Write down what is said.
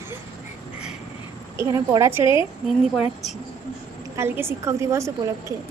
এখানে পড়া ছেড়ে মেহেন্দি পড়াচ্ছি কালকে শিক্ষক দিবস উপলক্ষে।